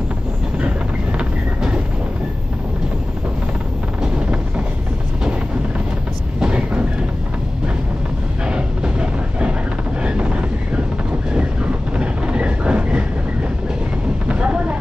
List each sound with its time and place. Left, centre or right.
6.4 s train: right
8.5 s vehicle: right
10.0 s wind noise: right
12.0 s vehicle: right
14.2 s vehicle: right